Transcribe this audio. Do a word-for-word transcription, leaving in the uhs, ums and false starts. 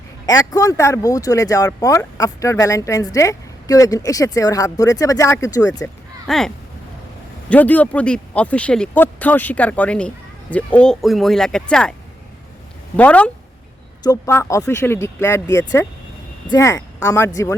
এখন তার বউ চলে যাওয়ার পর after Valentine's day কেউ একজন এসেছে, ওর হাত ধরেছে বা যা কিছু হয়েছে। হ্যাঁ, যদিও প্রদীপ অফিসিয়ালি কোথাও স্বীকার করেনি যে ও ওই মহিলাকে চায়, বরং চোপা অফিসিয়ালি ডিক্লেয়ার দিয়েছে যে হ্যাঁ, আমার জীবনে।